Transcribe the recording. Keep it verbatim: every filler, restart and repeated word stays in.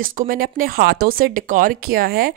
जिसको मैंने अपने हाथों से डेकोर किया है।